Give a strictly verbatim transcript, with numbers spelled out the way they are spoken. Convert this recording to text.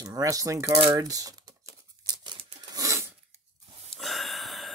Some wrestling cards.